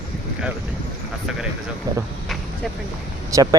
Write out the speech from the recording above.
काय होते, नाश्ता करायला जाऊ. चपेंड.